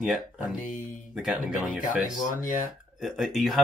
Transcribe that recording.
Yeah, and the Gatling gun on your fist. One, yeah. Are you